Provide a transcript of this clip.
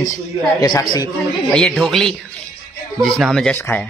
ये साक्षी, ये ढोकली जिसने हमें जस्ट खाया।